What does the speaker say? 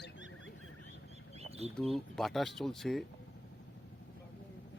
দুদু বাতাস চলছে।